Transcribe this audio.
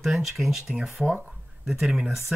Importante que a gente tenha foco, determinação.